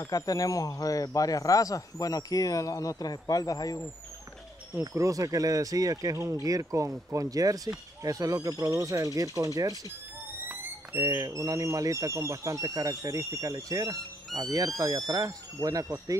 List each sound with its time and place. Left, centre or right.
0.0 s speech: left
4.9 s speech: right
11.2 s speech: right